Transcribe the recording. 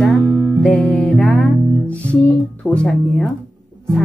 레, 라, 시, 도 샵이에요.